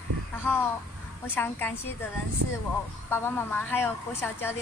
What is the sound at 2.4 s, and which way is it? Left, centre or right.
Speech, right.